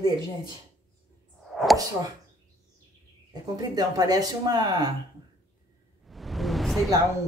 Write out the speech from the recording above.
Dele, gente. Olha só. É compridão, parece uma, sei lá, um.